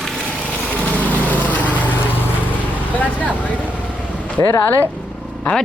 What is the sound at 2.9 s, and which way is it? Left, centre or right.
Speech, left.